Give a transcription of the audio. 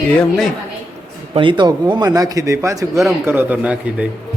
એમ નહીં, પણ એ તો ઓમાં નાખી દે, પાછું ગરમ કરો તો નાખી દે.